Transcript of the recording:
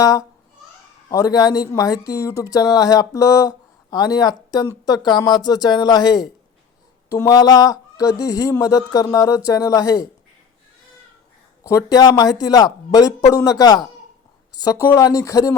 Organic माहिती YouTube channel आहे आपलं आणि अत्यंत कामाचं चॅनल आहे. तुम्हाला कधीही मदत करणारं चॅनल आहे. खोट्या माहितीला बळी पडू नका. सखोल आणि खरी.